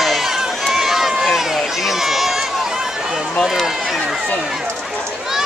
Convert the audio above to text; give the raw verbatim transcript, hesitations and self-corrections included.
At uh, Ansley, the mother and her son.